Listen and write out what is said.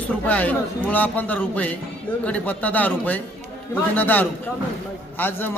रुपये आहे, मुळा 15 रुपये, कढीपत्ता 10 रुपये, पुदिना 10 रुपये. आज.